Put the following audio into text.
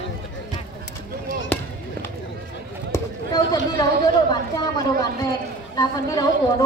Sau trận thi đấu giữa đội Bản Trang và đội Bản Vẹt là phần thi đấu của.